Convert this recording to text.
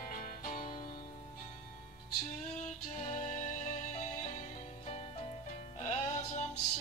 Today, as I'm